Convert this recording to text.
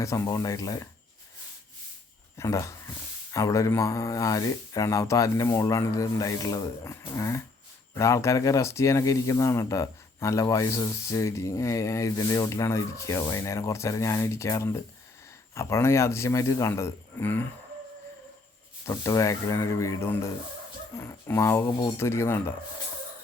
സംഭവം ഉണ്ടായിട്ടുള്ളത്. കണ്ടോ, അവിടെ ഒരു ആല്, രണ്ടാമത്തെ ആലിന്റെ മുകളിലാണ് ഇത് ഉണ്ടായിട്ടുള്ളത്. ഇവിടെ ആൾക്കാരൊക്കെ റെസ്റ്റ് ചെയ്യാനൊക്കെ ഇരിക്കുന്നതാണ് കേട്ടോ. നല്ല വായു ശ്വസിച്ച് ഇതിന്റെ ചോട്ടിലാണ് ഇരിക്കുക. വൈകുന്നേരം കുറച്ച് നേരം ഞാനും ഇരിക്കാറുണ്ട്. അപ്പോഴാണ് യാദൃശ്ചികമായിട്ട് കണ്ടത്. തൊട്ട് ബാക്കിൽ തന്നെ ഒരു വീടുണ്ട്. മാവൊക്കെ പൂത്തിരിക്കുന്നുണ്ടോ.